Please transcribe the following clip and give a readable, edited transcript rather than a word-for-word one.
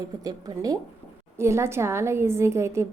వైపు తిప్పండి. ఇలా చాలా ఈజీగా అయితే.